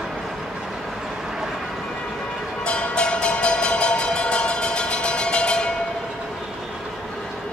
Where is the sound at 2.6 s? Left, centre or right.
Centre.